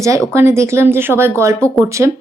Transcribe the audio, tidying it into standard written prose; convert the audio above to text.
যাই। ওখানে দেখলাম যে সবাই গল্প করছে।